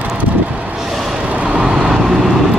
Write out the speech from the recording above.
(no speech)